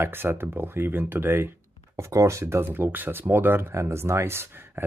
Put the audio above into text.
Acceptable even today. Of course, it doesn't look as modern and as nice.